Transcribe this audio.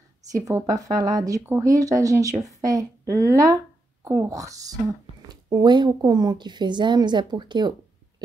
Se for para falar de corrida, a gente fait la course. O erro comum que fizemos é porque